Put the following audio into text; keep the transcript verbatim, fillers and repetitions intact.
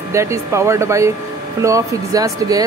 that is powered by flow of exhaust gas.